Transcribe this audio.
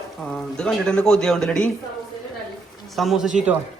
ആ, ഇത് കണ്ടിട്ട് എന്നെ കൊതിയാവുണ്ടല്ലടി. സമൂസ ഷീറ്റോ?